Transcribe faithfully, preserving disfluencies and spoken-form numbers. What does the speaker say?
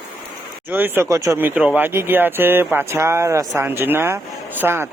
જોઈ શકો છો મિત્રો, વાગી ગયા છે પાછા સાંજના સાત.